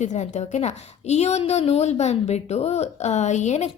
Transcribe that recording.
ಇದ್ರಂತೆ, ಓಕೆನಾ? ಈ ಒಂದು ನೂಲು ಬಂದುಬಿಟ್ಟು ಏನಕ್ಕೆ